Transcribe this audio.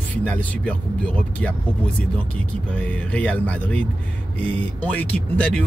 Final Super Coupe d'Europe ki ap opoze donk ekip Real Madrid e on ekip m tande.